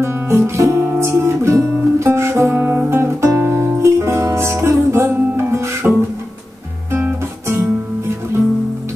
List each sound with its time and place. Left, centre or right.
0.0 s music: right
2.6 s music: right
6.9 s guitar: right